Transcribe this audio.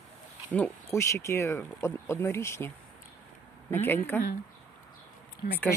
Ну, кущики однорічні. М'якенька. М'якенька.